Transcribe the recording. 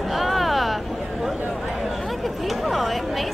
I like the people. Amazing.